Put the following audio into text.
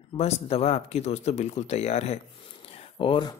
बस दवा आपकी दोस्तों बिल्कुल तैयार है। और।